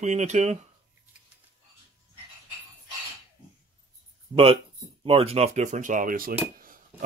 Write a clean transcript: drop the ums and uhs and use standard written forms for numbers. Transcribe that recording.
Between the two. But large enough difference, obviously.